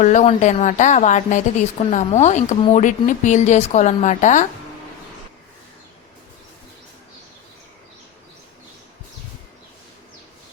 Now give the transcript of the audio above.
పుల్లగా ఉంటాయి అనమాట. వాటిని అయితే తీసుకున్నాము. ఇంకా మూడింటిని పీల్ చేసుకోవాలన్నమాట.